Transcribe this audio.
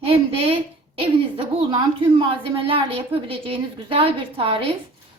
Hem de evinizde bulunan tüm malzemelerle yapabileceğiniz güzel bir tarif.